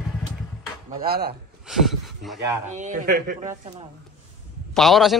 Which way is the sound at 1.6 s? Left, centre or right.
Centre.